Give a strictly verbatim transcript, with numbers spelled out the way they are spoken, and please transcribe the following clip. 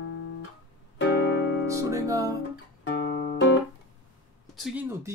それが次の D。